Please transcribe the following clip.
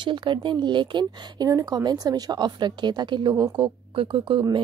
कर दें, लेकिन इन्होंने कमेंट्स हमेशा ऑफ रखे ताकि लोगों को कोई।